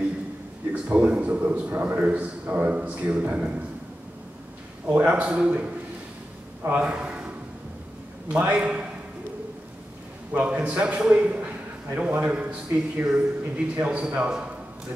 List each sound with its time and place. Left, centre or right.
0.7 s a man's voice: centre
4.9 s a man's voice: right
6.8 s a sound: centre
8.3 s a man's voice: centre
10.4 s a man's voice: right